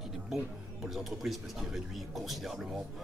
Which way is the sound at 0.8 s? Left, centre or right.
Centre.